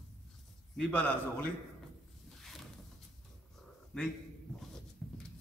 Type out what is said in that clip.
מי בא לעזור לי? מי?